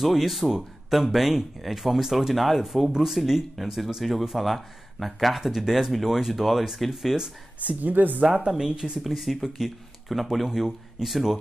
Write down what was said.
Usou isso também de forma extraordinária foi o Bruce Lee, né? Não sei se você já ouviu falar na carta de 10 milhões de dólares que ele fez, seguindo exatamente esse princípio aqui que o Napoleon Hill ensinou.